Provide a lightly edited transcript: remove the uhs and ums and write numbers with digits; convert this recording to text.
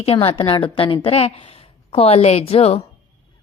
ಹೀಗೆ ಮಾತನಾಡುತ್ತಾ ನಿಂತರೆ ಕಾಲೇಜು.